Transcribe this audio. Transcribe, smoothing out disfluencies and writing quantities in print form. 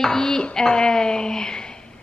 Aí,